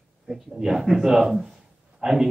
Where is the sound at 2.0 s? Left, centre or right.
Centre.